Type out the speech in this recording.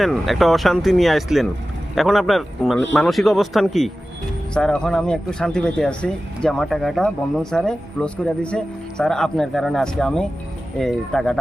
একটা অশান্তি নিয়ে আসলেন, এখন আপনার মানসিক অবস্থান কি? স্যার এখন আমি একটু শান্তি পেতে আছি যে আমার টাকাটা বন্ধন স্যারে ক্লোজ করে দিছে। স্যার আপনার কারণে আজকে আমি এই টাকাটা।